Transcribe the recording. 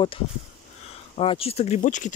Вот. Чисто грибочки.